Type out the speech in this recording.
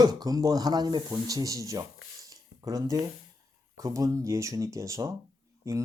근본 하나님의 본체시죠. 그런데 그분 예수님께서